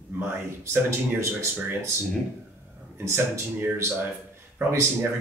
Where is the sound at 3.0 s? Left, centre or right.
Right.